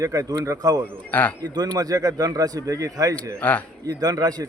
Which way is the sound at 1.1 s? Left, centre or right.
Centre.